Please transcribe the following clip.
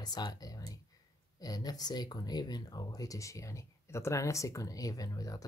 يعني نفسه يكون even أو هيك شيء. يعني إذا طلع نفسه يكون even، وإذا طلع.